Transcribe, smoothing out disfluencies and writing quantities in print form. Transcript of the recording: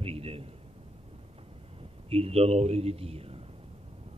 Aprire. Il dolore di Dio.